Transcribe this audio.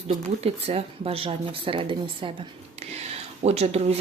Здобути це бажання всередині себе. Отже, друзі,